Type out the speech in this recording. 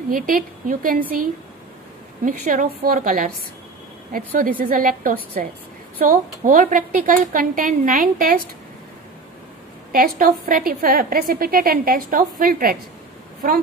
Heat it, you can see mixture of four colors. And so this is a lactose test. So whole practical contain 9 tests, test of precipitate and test of filtrates. From